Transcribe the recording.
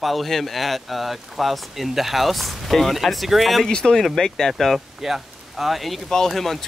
Follow him at Klaus in the House on Instagram. I think you still need to make that though. Yeah, and you can follow him on